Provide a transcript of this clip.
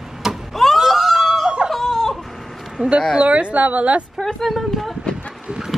Oh! The floor is lava. Last person on the.